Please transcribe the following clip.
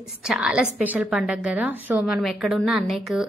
చాలా స్పెషల్ పండగ కదా. సో మనం ఎక్కడున్నా అన్నయ్యకు